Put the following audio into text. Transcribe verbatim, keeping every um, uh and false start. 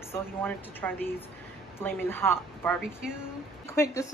So he wanted to try these Flaming Hot Barbecue. Quick, this